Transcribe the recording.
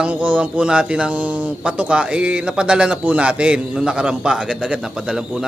Ang kuha po natin ng patuka, eh napadala na po natin nung nakarampa, agad-agad napadala po.